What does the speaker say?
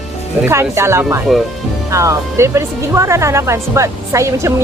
Bukan dalaman. Rupa. Ha, daripada segi luaran dalaman, sebab saya macam.